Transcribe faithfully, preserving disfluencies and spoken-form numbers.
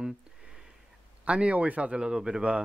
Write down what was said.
And he always has a little bit of a